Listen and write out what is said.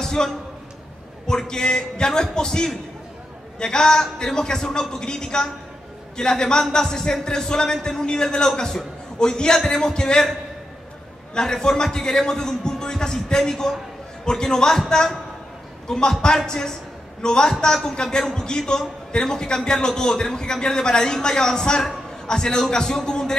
Porque ya no es posible, y acá tenemos que hacer una autocrítica, que las demandas se centren solamente en un nivel de la educación. Hoy día tenemos que ver las reformas que queremos desde un punto de vista sistémico, porque no basta con más parches, no basta con cambiar un poquito, tenemos que cambiarlo todo, tenemos que cambiar de paradigma y avanzar hacia la educación como un derecho.